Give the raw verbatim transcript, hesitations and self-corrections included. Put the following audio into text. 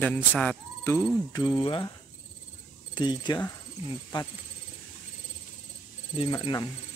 Dan satu, dua, tiga, empat, lima, enam.